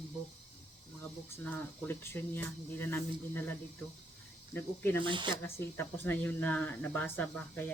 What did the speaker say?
Book, mga books na collection niya, hindi na namin dinala dito. Nag-okay naman siya kasi tapos na yun na nabasa ba kaya.